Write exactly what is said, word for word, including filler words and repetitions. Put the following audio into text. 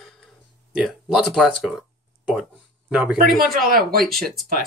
Yeah, lots of plastic on it. But now we can do Pretty much all that white shit's plastic.